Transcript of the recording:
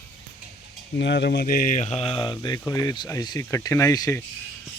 नर्मदे हर. देखो, ये ऐसी कठिनाई से।